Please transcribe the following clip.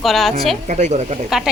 করা আছে। কাটাই করা, কাটাই। কাটাই।